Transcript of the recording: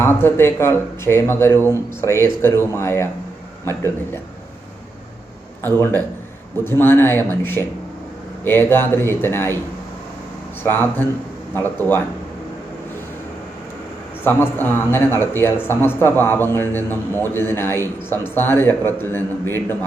ശ്രാദ്ധത്തേക്കാൾ ക്ഷേമകരവും ശ്രേയസ്കരവുമായ മറ്റൊന്നില്ല. അതുകൊണ്ട് ബുദ്ധിമാനായ മനുഷ്യൻ ഏകാഗ്രചിത്തനായി ശ്രാദ്ധം നടത്തുവാൻ അങ്ങനെ നടത്തിയാൽ സമസ്ത പാപങ്ങളിൽ നിന്നും മോചിതനായി സംസാരചക്രത്തിൽ നിന്നും വീണ്ടും.